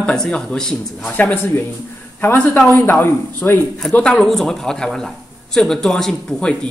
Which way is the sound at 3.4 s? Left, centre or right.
Centre.